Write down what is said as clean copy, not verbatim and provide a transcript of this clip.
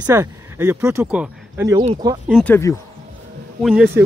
Sɛ ɛyɛ protocol, ɛneɛ wonkɔ interview, wonyɛ sɛ.